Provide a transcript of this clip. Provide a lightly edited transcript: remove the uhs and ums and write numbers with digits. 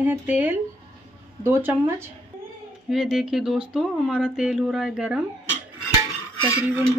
हैं तेल 2 चम्मच। ये देखिए दोस्तों, हमारा तेल हो रहा है गरम, तकरीबन।